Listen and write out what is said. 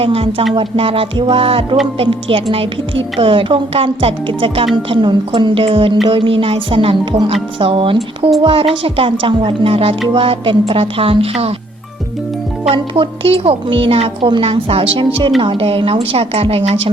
รงงานจังหวัดนราธิวาสร่วมเป็นเกียรติในพิธีเปิด โครงการจัดกิจกรรมถนนคนเดิน โดยมีนายสนั่นพงษ์อักษร ผู้ว่าราชการจังหวัดนราธิวาสเป็นประธานค่ะ วันพุธที่ 6 มีนาคม นางสาวแช่มชื่นหนอแดง นักวิชาการแรงงานชำ